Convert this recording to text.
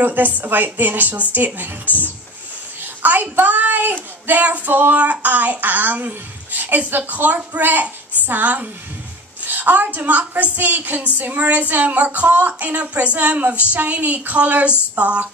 Wrote this about the initial statement. I buy, therefore I am, is the corporate Sam. Our democracy, consumerism, are caught in a prism of shiny colours sparkling.